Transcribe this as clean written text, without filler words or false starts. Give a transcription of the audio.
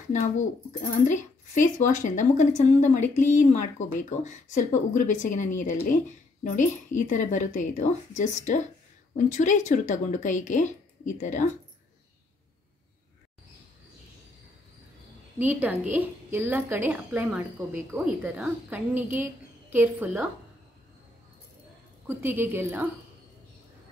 ನಾವು ಅಂದರೆ ಫೇಸ್ ವಾಶ್ನಿಂದ ಮುಖನ ಚಂದ ಮಾಡಿ ಕ್ಲೀನ್ ಮಾಡ್ಕೋಬೇಕು. ಸ್ವಲ್ಪ ಉಗುರು ಬೆಚ್ಚಗಿನ ನೀರಲ್ಲಿ ನೋಡಿ ಈ ಥರ ಬರುತ್ತೆ ಇದು. ಜಸ್ಟ್ ಒಂದು ಚೂರೇ ಚೂರು ತಗೊಂಡು ಕೈಗೆ ಈ ಥರ ನೀಟಾಗಿ ಎಲ್ಲ ಕಡೆ ಅಪ್ಲೈ ಮಾಡ್ಕೋಬೇಕು. ಈ ಥರ ಕಣ್ಣಿಗೆ ಕೇರ್ಫುಲ್ಲು, ಕುತ್ತಿಗೆಗೆಲ್ಲ.